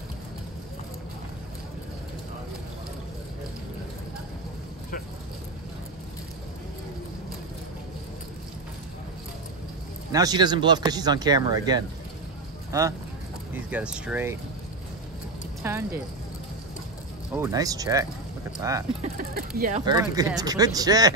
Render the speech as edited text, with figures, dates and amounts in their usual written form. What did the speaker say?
Now she doesn't bluff because she's on camera again. Huh? He's got a straight. He turned it. Oh, nice check. Look at that. Yeah, very good check.